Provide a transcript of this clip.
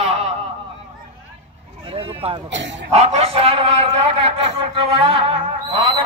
हाँ, कोई साइड मार दो, डॉक्टर सुनते बड़ा। वहाँ।